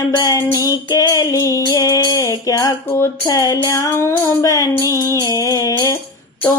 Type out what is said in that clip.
बनी के लिए क्या कुछ ल्याऊं बनिए। तो।